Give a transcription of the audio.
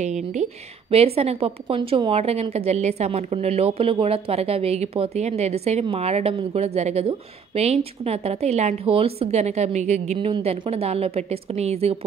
చేయండి. వేరుశనగ పప్పు కొంచెం వాటర్ కనుక జల్లేసామనుకోండి లోపల కూడా త్వరగా వేగిపోతాయి and at the side మాడడం కూడా జరగదు. వేయించుకున్న తర్వాత ఇలాంటి హోల్స్ కనుక మీకు గిన్నె ఉంది అనుకోండి దానిలో పెట్టేసుకుని ఈజీగా.